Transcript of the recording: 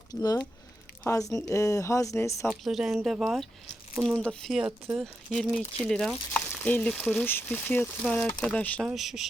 Hazne saplı rende var. Bunun da fiyatı 22 lira 50 kuruş bir fiyatı var arkadaşlar. Şu.